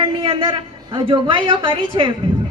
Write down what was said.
ની અંદર જોગવાઈઓ કરી છે.